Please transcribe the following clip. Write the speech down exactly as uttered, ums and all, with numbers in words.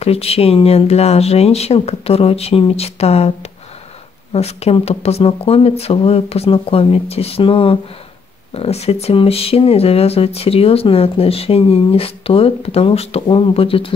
Исключение для женщин, которые очень мечтают с кем-то познакомиться, вы познакомитесь, но с этим мужчиной завязывать серьезные отношения не стоит, потому что он будет.